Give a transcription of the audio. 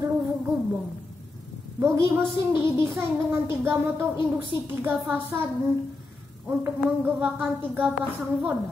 Seluruh gerbong. Bogi mesin didesain dengan tiga motor induksi tiga fasa untuk menggerakkan tiga pasang roda.